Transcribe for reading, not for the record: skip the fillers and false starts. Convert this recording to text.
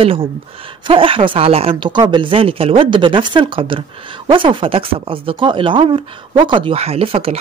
لهم، فاحرص على أن تقابل ذلك الود بنفس القدر، وسوف تكسب أصدقاء العمر، وقد يحالفك.